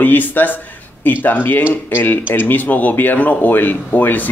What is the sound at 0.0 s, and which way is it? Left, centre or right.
Speech, left.